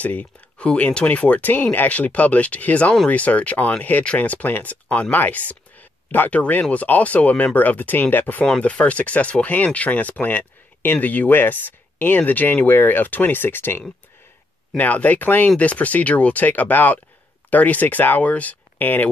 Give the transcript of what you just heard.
Who in 2014 actually published his own research on head transplants on mice. Dr. Ren was also a member of the team that performed the first successful hand transplant in the U.S. in the January of 2016. Now, they claim this procedure will take about 36 hours and it